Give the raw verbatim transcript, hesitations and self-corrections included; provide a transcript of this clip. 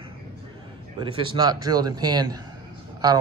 But if it's not drilled and pinned, I don't.